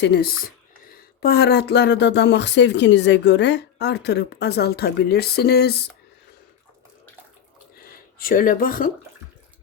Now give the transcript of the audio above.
Baharatları da damak zevkinize göre artırıp azaltabilirsiniz. Şöyle bakın.